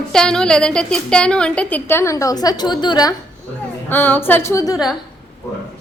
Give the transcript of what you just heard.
కొట్టాను లేదంటే తిట్టాను అంటే తిట్టాను అంట. ఒకసారి చూద్దురా, ఒకసారి చూద్దురా.